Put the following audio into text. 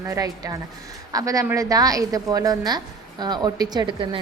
ഒരു ഐറ്റമാണ്. അപ്പോൾ നമ്മളിതാ ഇതുപോലെ ഒന്ന് ഒട്ടിച്ചെടുക്കുന്നുണ്ട്.